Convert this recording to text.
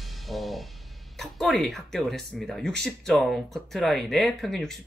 턱걸이 합격을 했습니다. 60점 커트라인에 평균 60.